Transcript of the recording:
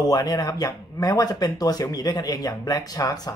ตัวเนี่ยนะครับอย่างแม้ว่าจะเป็นตัวเสี่ยวหมี่ด้วยกันเองอย่าง Black Shark